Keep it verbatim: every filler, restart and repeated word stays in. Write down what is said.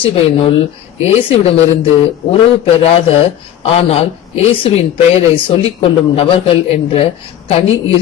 திருச்சபையினுள் இயேசுவிடமிருந்து உறவு பெறாத, ஆனால் இயேசுவின் பெயரை சொல்லிக் கொள்ளும் நபர்கள் என்ற கனி.